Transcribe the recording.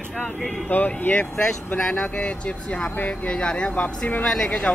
तो ये फ्रेश बनाना के चिप्स यहाँ पे किए जा रहे हैं। वापसी में मैं लेके जाऊँ।